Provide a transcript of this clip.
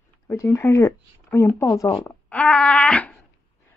我已经暴躁了啊！